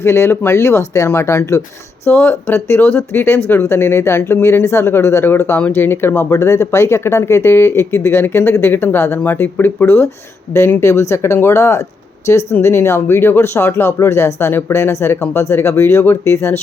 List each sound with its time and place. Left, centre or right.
0.0 s speech: left